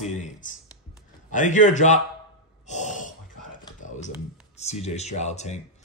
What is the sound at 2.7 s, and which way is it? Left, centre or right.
Gasp, left.